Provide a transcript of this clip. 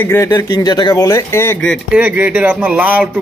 গ্রেডের কিং যেটাকে বলে, এ গ্রেডের আপনার লাল।